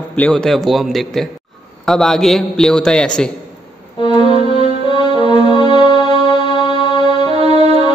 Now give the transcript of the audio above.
Play होता है वो हम देखते हैं। अब आगे प्ले होता है ऐसे।